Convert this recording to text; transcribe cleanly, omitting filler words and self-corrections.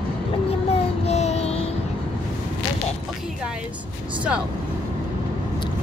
Money, money. Okay. Okay, guys. So.